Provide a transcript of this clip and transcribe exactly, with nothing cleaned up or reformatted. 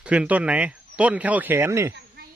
ขึ้นต้นไหน ต้นแค่แขนนี่